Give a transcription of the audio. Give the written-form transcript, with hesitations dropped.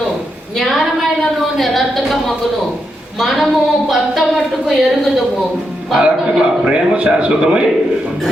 జ్ఞానమైనను నిరర్థకమగును. మనము కొంత మట్టుకు ఎరుగుదుము. అదక్కర్లా, ప్రేమ శాశ్వతమై.